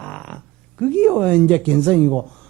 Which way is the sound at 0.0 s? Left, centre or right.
Left.